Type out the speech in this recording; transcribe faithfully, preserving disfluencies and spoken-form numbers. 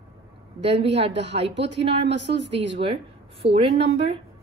Then we had the hypothenar muscles. These were four in number.